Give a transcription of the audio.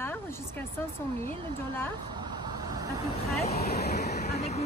Jusqu'à 500 000 dollars à peu près, avec des